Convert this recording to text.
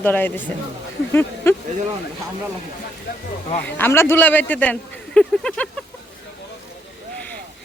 ধরাই দিছে। আমরা দুলা বাইতে দেন।